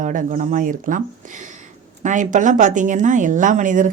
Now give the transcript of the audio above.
குணமாக இருக்கலாம். நான் இப்போல்லாம் பார்த்தீங்கன்னா எல்லா மனிதர்கள்.